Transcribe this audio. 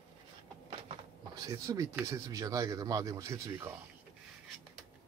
まあ、設備って設備じゃないけど、まあでも設備か。